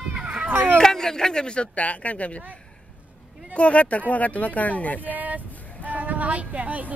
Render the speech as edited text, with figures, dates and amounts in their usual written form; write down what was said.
カミカミカミカミしとった。カミカミ。怖かった、怖かった、わかんねん。はい。